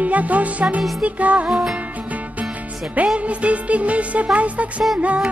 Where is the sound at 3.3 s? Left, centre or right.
Right.